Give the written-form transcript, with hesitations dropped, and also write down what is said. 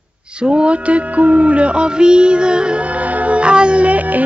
Sorte, gule og hvide, alle.